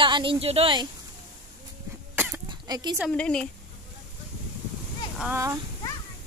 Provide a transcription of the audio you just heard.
Aan injo doy. Eh, kinsa man din eh. Ah.